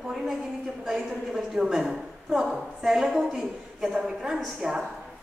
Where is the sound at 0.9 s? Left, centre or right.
Centre.